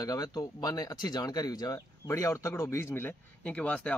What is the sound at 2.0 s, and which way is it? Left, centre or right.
Speech, left.